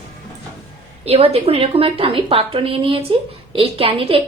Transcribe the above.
এবার দেখুন, এরকম একটা আমি পাত্র নিয়ে নিয়েছি। এই ক্যান্ডিটা।